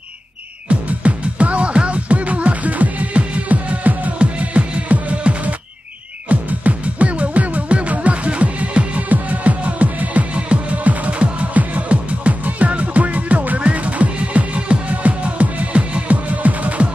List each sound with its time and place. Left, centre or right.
0.7 s music: right